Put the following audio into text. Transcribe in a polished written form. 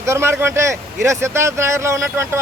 దుర్మార్గం అంటే ఈరోజు సిద్ధార్థ నగర్లో ఉన్నటువంటి.